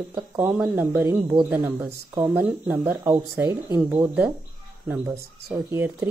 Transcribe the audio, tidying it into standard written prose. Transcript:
The common number in both the numbers, common number outside in both the numbers. So here 3.